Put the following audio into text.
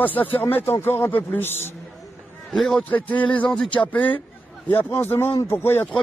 Va se la faire mettre encore un peu plus. Les retraités, les handicapés, et après on se demande pourquoi il y a 3